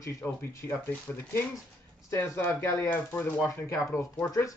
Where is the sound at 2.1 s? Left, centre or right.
Left.